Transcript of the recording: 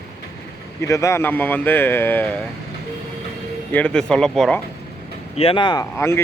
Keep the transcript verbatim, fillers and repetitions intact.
இதை தான் நம்ம வந்து எடுத்து சொல்ல போகிறோம். ஏன்னா அங்கே.